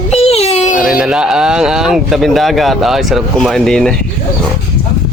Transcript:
Aray na laang ang tabing dagat. Ay, sarap kumain din eh.